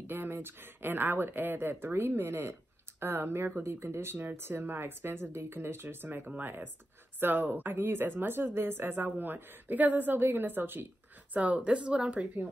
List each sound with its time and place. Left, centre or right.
0.0 s a woman's voice: right; by 12.3 s centre